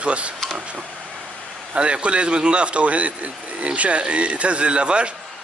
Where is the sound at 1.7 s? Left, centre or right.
Right.